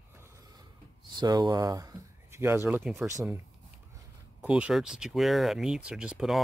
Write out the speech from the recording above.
So if you guys are looking for some cool shirts that you can wear at meets or just put on.